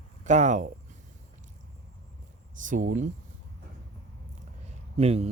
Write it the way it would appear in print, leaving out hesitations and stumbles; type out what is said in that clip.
9 0 1